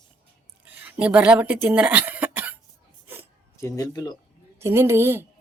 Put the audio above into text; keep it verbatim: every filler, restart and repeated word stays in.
ನೀ ಬರ್ಲಾ ಬಟ್ಟಿ ತಿಂದನ. ತಿಂದಿಲ್ ಬಿಲು. ತಿಂದಿನ್ರಿ.